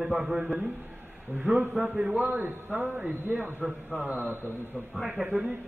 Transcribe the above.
Par Joël Denis, Jeu Saint-Éloi et Saint et Vierge Sainte. Nous sommes très catholiques.